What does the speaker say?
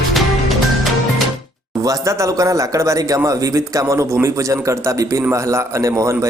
વાંસદા તાલુકાના લાકડબારી ગામમાં વિવિધ કામોનું ભૂમિપૂજન કરતા બિપિન માહલા અને મોહનભાઈ.